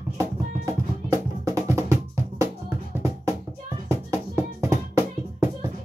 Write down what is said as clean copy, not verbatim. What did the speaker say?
Can't find a way. You're just a chance I take to.